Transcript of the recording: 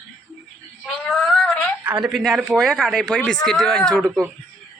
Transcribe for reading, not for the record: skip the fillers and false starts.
അവന്റെ പിന്നാലെ പോയാൽ കടയിൽ പോയി ബിസ്ക്കറ്റ് വാങ്ങിച്ചു കൊടുക്കും.